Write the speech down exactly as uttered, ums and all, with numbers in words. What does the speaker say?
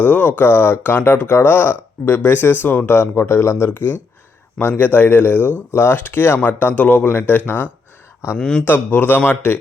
ఒక కాంట్రాక్ట్ కాడ బేసెస్ ఉంటుంది అనుకుంటా వీళ్ళందరికీ. మనకైతే ఐడియా లేదు. లాస్ట్కి ఆ మట్టి అంతా లోపల నెట్టేసిన, అంత బురద మట్టి.